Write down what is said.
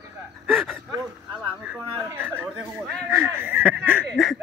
अब हाम्रो।